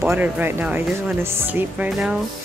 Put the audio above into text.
Bothered right now. I just want to sleep right now.